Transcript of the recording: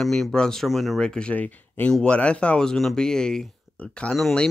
I mean Braun Strowman and Ricochet. And what I thought was going to be a kind of lame.